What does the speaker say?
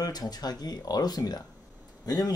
장착하기 어렵습니다. 왜냐면